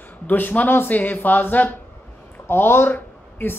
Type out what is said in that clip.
दुश्मनों से हिफाजत और इस।